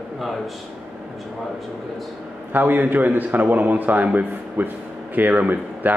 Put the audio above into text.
No, it was alright, it was all good. How are you enjoying this kind of one-on-one time with Kieran, with Darren?